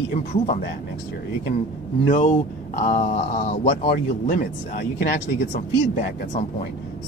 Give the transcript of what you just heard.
improve on that next year. You can know what are your limits. You can actually get some feedback at some point.